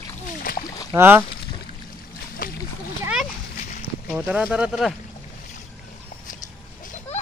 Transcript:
Ha? Gusto ko dyan. Oh, tara, tara, tara.